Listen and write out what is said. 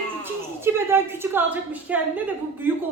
İki beden küçük alacakmış kendine de bu büyük.